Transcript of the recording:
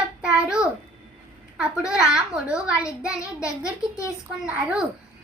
చెప్తారు. అప్పుడు రాముడు వాళ్ళిద్దరిని దగ్గరికి తీసుకున్నారు.